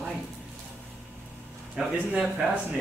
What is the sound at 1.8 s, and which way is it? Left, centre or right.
Speech, centre.